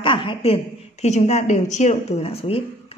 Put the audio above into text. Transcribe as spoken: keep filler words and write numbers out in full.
Cả hai tiền thì chúng ta đều chia động từ dạng số ít.